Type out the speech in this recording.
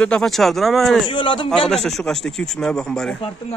4 defa çağırdın ama yani. Çocuğu yolladım, gelmedi. Arkadaşlar şu karşıdaki uçurmaya bakın bari. Koparttım.